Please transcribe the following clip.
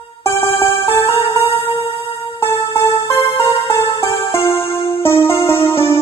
(no speech)